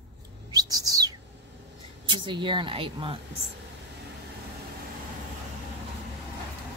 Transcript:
She's a year and 8 months.